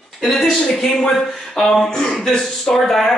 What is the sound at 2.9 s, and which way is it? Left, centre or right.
Speech, centre.